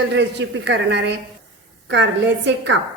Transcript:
Recipe करणार आहे कारल्याचे काप.